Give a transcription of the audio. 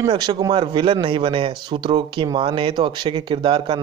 में अक्षय कुमार विलन नहीं बने हैं। सूत्रों की माने तो अक्षय के किरदार का